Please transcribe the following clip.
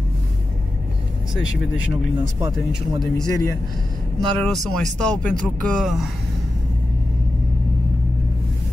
Se și vede și în oglinda în spate, nici urmă de mizerie. N-are rost să mai stau pentru că